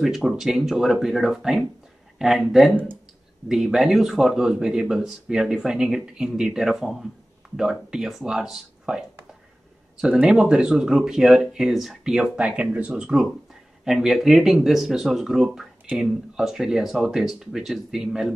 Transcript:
which could change over a period of time, and then the values for those variables, we are defining it in the terraform.tfvars file. So the name of the resource group here is TF backend resource group, and we are creating this resource group in Australia Southeast, which is the